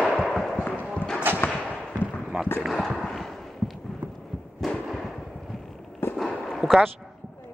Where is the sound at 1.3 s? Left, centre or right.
Right.